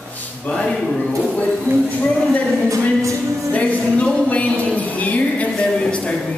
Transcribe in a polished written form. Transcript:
Body roll, but controlling that movement. There's no weight in here, and then we start.